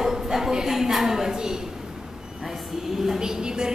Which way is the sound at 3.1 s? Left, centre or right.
Centre.